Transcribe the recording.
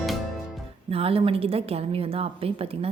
4 மணிக்கு தான் கிளம்பி வந்தோம். அப்பயும் பார்த்திங்கன்னா.